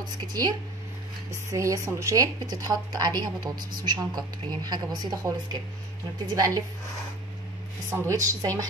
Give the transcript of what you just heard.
كتير، بس هي السندوتشات بتتحط عليها بطاطس، بس مش هنكتر، يعني حاجة بسيطة خالص كده. هنبتدي بقى نلف الساندوتش زي ما.